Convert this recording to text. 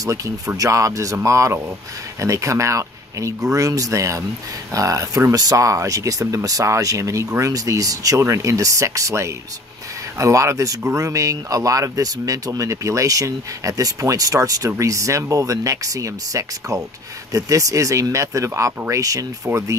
Looking for jobs as a model, and they come out and he grooms them through massage. He gets them to massage him, and he grooms these children into sex slaves. A lot of this grooming, a lot of this mental manipulation at this point starts to resemble the NXIVM sex cult. That this is a method of operation for the